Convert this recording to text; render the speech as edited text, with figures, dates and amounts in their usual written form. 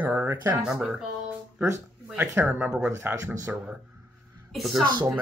Or I can't remember. I can't remember what attachments there were. But there's so